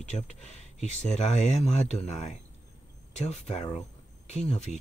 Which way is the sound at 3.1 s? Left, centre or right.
Left.